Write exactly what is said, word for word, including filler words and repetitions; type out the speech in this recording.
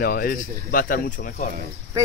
Él va a estar mucho mejor, ¿no?